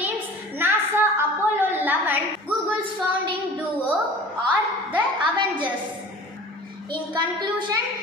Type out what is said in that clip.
NASA Apollo 11, Google's founding duo, or the Avengers. In conclusion,